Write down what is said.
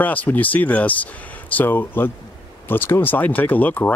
Impressed when you see this. So let's go inside and take a look.